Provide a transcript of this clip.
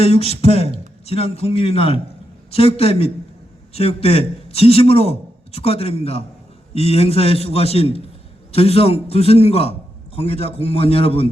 제60회 진안 국민의 날 체육대회 및 체육대회 진심으로 축하드립니다. 이 행사에 수고하신 전유성 군수님과 관계자 공무원 여러분.